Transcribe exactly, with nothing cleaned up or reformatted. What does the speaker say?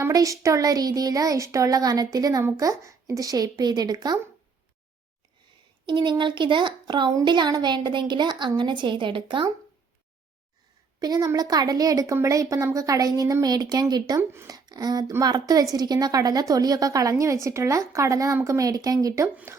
നമ്മുടെ ഇഷ്ടമുള്ള രീതിയിൽ, ഇഷ്ടമുള്ള കനത്തിൽ നമുക്ക് ഇത് ഷേപ്പ് ചെയ്തെടുക്കാം. ഇനി നിങ്ങൾക്കിത് റൗണ്ടിലാണ് വേണ്ടതെങ്കിൽ അങ്ങനെ ചെയ്തെടുക്കാം. പിന്നെ നമ്മൾ കടല എടുക്കുമ്പോൾ ഇപ്പം നമുക്ക് കടയിൽ നിന്ന് മേടിക്കാൻ കിട്ടും. വറുത്ത് വെച്ചിരിക്കുന്ന കടല, തൊലിയൊക്കെ കളഞ്ഞ് വെച്ചിട്ടുള്ള കടല നമുക്ക് മേടിക്കാൻ കിട്ടും.